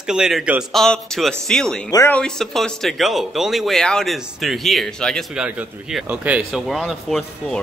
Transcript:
Escalator goes up to a ceiling. Where are we supposed to go? The only way out is through here, so I guess we got to go through here. Okay, so we're on the 4th floor.